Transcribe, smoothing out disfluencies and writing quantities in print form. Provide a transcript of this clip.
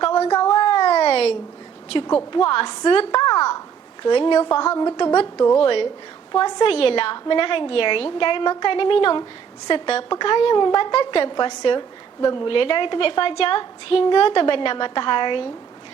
Kawan-kawan, cukup puasa tak? Kena faham betul-betul. Puasa ialah menahan diri dari makan dan minum serta perkara yang membatalkan puasa bermula dari terbit fajar sehingga terbenam matahari.